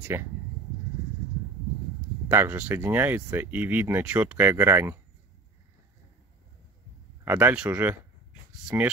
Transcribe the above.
Также соединяются, и видно четкая грань. А дальше уже смешанные.